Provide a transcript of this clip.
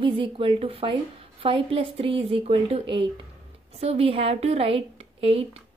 Is equal to 5, 5 plus 3 is equal to 8. So we have to write 8.